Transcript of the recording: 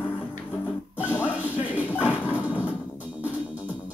Select stage.